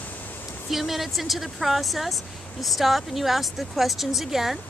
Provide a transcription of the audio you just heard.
A few minutes into the process, you stop and you ask the questions again.